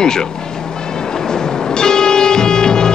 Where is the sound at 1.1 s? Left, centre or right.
Centre.